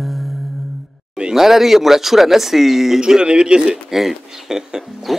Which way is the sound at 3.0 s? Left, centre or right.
Right.